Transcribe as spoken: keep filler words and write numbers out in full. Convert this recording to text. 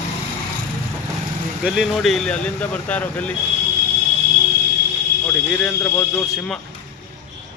ಈ ಗಲ್ಲಿ ನೋಡಿ, ಇಲ್ಲಿ ಅಲ್ಲಿಂದ ಬರ್ತಾ ಇರೋ ಗಲ್ಲಿ ನೋಡಿ, ವೀರೇಂದ್ರ ಬಹದ್ದೂರ್ ಸಿಂಹ.